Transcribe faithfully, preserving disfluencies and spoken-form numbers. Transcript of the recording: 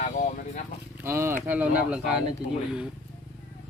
ก็ไม่ได้นับเนาะ เออถ้าเรานับหลังคาน่าจะเยอะอยู่